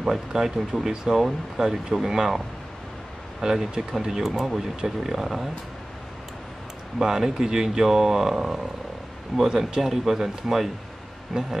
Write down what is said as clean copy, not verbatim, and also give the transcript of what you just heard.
វាយផ្កាយទង់ជូកលេខ0ផ្កាយទង់ជូកយ៉ាងមកឥឡូវយើងចុច continue មកព្រោះយើងចុចរួចអស់ហើយ។បាទនេះគឺយើងយក version ចាស់ឬ version ថ្មីណា។